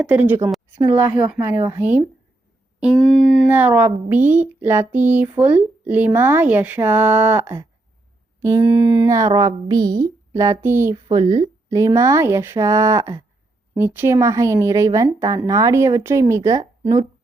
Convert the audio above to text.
தெரிஞ்சுக்க. பிஸ்மில்லாஹி ரஹ்மானிர் ரஹீம். இன்ன ரப்பி லதீஃபுல் லிமா யஷா. இன்ன ரப்பி லதீஃபுல் லிமா யஷா. நிச்சயமாக என் இறைவன் தான் நாடியவற்றை மிக.